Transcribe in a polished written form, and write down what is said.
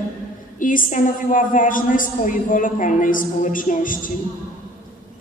I stanowiła ważne spoiwo lokalnej społeczności.